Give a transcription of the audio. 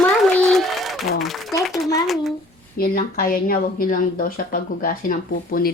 Mommy. Oh. Thank you, Mommy. Yun lang kaya niya. Huwag niyo lang daw siya paghugasin ng pupo ni.